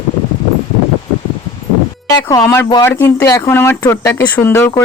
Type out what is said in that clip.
দেখো আমার বর কিন্তু এখন আমার ঠোঁটটাকে সুন্দর করে।